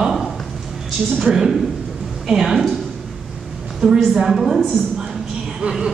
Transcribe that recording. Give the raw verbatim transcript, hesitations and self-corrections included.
She's a prune, and the resemblance is uncanny.